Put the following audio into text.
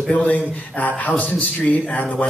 Building at Houston Street and the West.